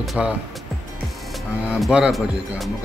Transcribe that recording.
था 12 बजे का। हम लोग।